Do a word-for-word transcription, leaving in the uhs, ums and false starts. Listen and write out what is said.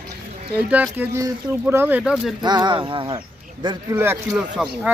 এইটা কেজির উপরে হবে, এটাও দেড় কেজি হবে। হ্যাঁ হ্যাঁ হ্যাঁ হ্যাঁ দেড় কিলো এক কিলো সব।